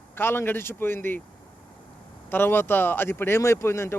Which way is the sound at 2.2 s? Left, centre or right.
Left.